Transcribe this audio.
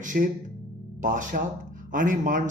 शेत, पाशात आणि.